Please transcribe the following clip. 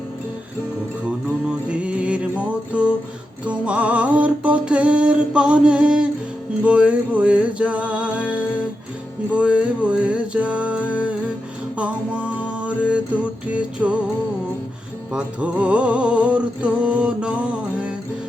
কখনো নদীর মতো তোমার পথের পানে বয়ে বয়ে যায়, বয়ে বয়ে যায়। আমার দুটি চোখ পাথর তো নয়।